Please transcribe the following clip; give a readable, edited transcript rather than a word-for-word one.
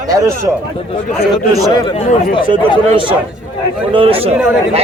1300, 1400, 1400, 1500, 1500।